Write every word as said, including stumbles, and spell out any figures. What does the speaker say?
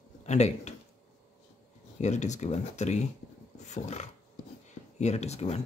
and eight. Here it is given three, four. Here it is given.